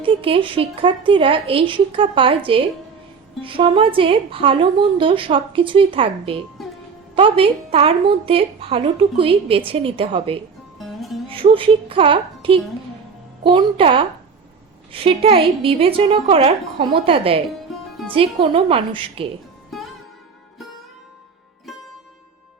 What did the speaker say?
থেকে শিক্ষার্থীরা এই শিক্ষা পায় যে সমাজে ভালো মন্দ সব কিছুই থাকবে, তবে তার মধ্যে ভালোটুকুই বেছে নিতে হবে। সুশিক্ষা ঠিক কোনটা সেটাই বিবেচনা করার ক্ষমতা দেয় যে কোনো মানুষকে।